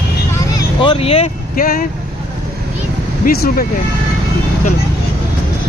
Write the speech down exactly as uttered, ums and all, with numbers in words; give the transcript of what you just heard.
और ये क्या है? बीस रुपए के। चलो।